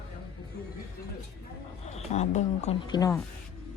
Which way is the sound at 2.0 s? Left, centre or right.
Left.